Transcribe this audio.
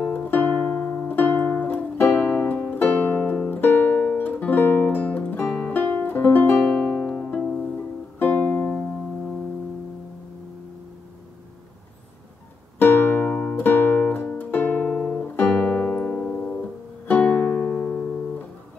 (no speech)